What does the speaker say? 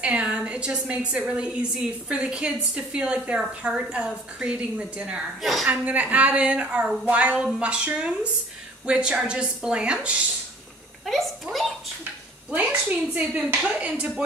And it just makes it really easy for the kids to feel like they're a part of creating the dinner. I'm going to add in our wild mushrooms, which are just blanched. What is blanched? Blanched means they've been put into